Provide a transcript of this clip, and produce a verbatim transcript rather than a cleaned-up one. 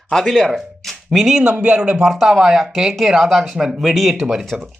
അതിലേറെ മിനി നമ്പ്യാരുടെ ഭർത്താവായ കെ കെ രാധാകൃഷ്ണൻ വെടിയേറ്റ് മരിച്ചത്.